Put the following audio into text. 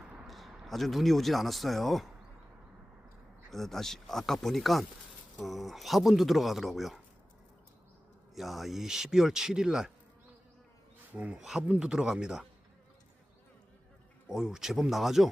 아주 눈이 오질 않았어요. 그래서 다시 아까 보니까 화분도 들어가더라고요. 야, 이 12월 7일 날 화분도 들어갑니다. 어휴, 제법 나가죠?